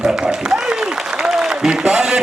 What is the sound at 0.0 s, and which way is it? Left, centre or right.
Applause, centre.